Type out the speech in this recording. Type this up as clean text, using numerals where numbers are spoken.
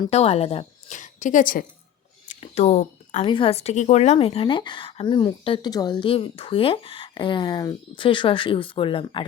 আলাদা, ঠিক আছে? তো আমি ফার্স্টে কী করলাম, এখানে আমি মুখটা একটু জল দিয়ে ধুয়ে face wash use করলাম। আর